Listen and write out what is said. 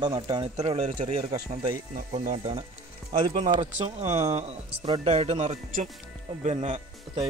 നട്ടാണ്. ഇത്രയുള്ളൊരു ചെറിയൊരു കഷ്ണം തൈ കൊണ്ട് നട്ടാണ്. അതിപ്പോൾ നിറച്ചും സ്പ്രെഡായിട്ട് നിറച്ചും പിന്നെ തൈ.